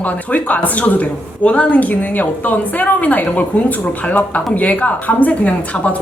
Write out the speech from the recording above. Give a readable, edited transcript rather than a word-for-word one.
간에 저희 거 안 쓰셔도 돼요. 원하는 기능의 어떤 세럼이나 이런 걸 고농축으로 발랐다. 그럼 얘가 밤새 그냥 잡아줘.